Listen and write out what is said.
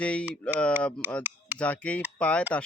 যাকেই পায় তার।